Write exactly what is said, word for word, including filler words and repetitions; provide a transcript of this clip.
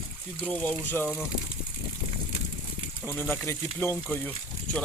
Ті дрова вже воно, вони накриті пленкою. Вчора.